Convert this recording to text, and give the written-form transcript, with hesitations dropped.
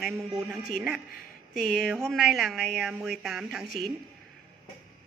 Ngày mùng 4 tháng 9 ạ. Thì hôm nay là ngày 18 tháng 9.